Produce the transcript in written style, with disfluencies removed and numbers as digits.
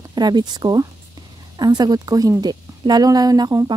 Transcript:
rabbits ko? Ang sagot ko, hindi. Lalong-lalo na kung